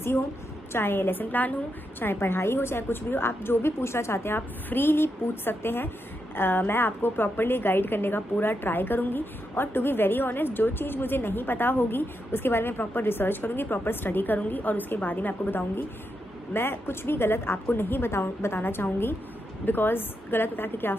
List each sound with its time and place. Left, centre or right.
0.7 s a woman's voice: left
2.0 s a woman's voice: left
4.4 s a woman's voice: left
16.5 s a woman's voice: left